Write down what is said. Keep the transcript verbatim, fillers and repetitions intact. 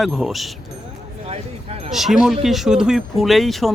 ঘোষ। শিমুল কি শুধুই ফুলেই?